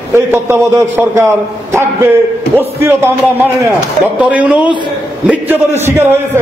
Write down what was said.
এই তত্ত্বাবধায়ক সরকার থাকবে, অস্থিরতা আমরা মানি না। ডক্টর ইউনূস নির্যাতনের শিকার হয়েছে।